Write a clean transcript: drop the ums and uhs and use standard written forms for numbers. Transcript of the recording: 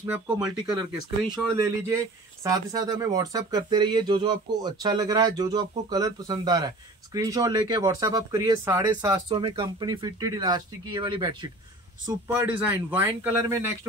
इसमें आपको multi colour के स्क्रीनशॉट ले लीजिए, साथ ही साथ हमें व्हाट्सएप करते रहिए। जो जो आपको अच्छा लग रहा है, जो जो आपको कलर पसंद आ रहा है, स्क्रीनशॉट लेके व्हाट्सएप आप करिए। 750 में company fitted elastic की ये वाली bedsheet, super design wine colour में। नेक्स्ट।